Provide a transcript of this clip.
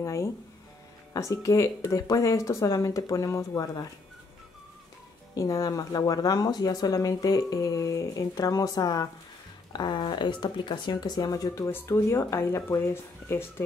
Ahí. Así que después de esto solamente ponemos guardar y nada más, la guardamos y ya solamente entramos a esta aplicación que se llama YouTube Studio. Ahí la puedes